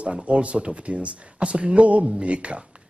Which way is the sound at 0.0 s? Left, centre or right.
Right.